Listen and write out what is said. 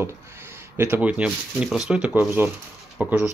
Это будет не простой такой обзор. Покажу,